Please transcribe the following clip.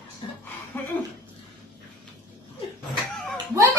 When